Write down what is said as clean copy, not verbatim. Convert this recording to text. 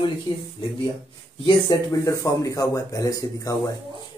लिखिए, लिख दिया। ये set builder form लिखा हुआ है, पहले से दिखा हुआ है।